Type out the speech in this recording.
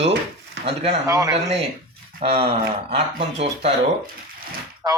అందుకని అందరినీ ఆత్మను చూస్తారు.